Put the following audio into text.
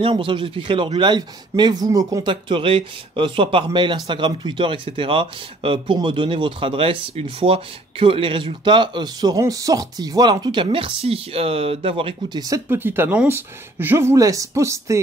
Bon, ça je vous expliquerai lors du live, mais vous me contacterez soit par mail, Instagram, Twitter, etc. Pour me donner votre adresse une fois que les résultats seront sortis. Voilà, en tout cas, merci d'avoir écouté cette petite annonce. Je vous laisse poster.